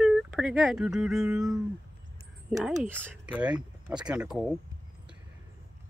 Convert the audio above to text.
Pretty good. Do, do, do. Nice. Okay, that's kind of cool.